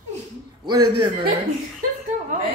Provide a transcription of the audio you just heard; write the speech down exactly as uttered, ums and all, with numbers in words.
What is it, man? Come on.